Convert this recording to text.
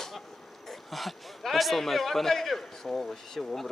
Басталмай па не? Сол ғой, шеше, 11.